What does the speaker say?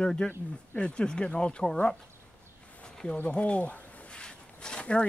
It's just getting all tore up. You know, the whole area.